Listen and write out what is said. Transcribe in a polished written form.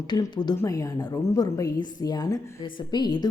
முற்றிலும் புதுமையான ரொம்ப ரொம்ப ஈஸியான ரெசிபி இது.